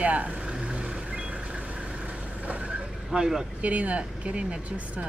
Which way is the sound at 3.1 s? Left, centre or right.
Centre.